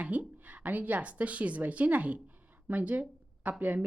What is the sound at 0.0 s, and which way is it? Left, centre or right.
Speech, right.